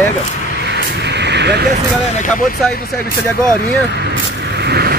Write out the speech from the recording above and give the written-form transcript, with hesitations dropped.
E aqui assim, galera, acabou de sair do serviço ali agorinha.